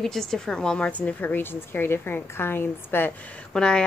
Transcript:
Maybe just different Walmarts in different regions carry different kinds, but when I